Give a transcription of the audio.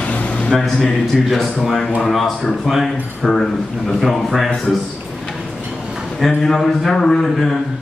1982, Jessica Lange won an Oscar playing her in the film Frances. And you know, there's never really been